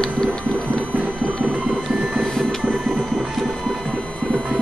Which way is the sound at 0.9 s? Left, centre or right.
Right.